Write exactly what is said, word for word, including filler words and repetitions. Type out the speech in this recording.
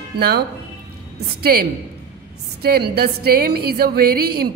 Now stem. Stem. The stem is a very important.